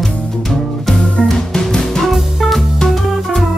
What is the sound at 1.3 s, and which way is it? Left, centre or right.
Music, centre.